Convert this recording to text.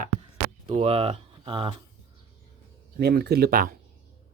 ตัว อันนี้มันขึ้นหรือเปล่า